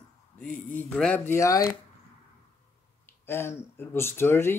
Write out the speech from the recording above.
He grabbed the eye and it was dirty.